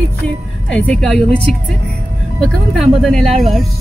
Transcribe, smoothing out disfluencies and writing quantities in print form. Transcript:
Evet, tekrar yola çıktık. Bakalım Pemba'da neler var.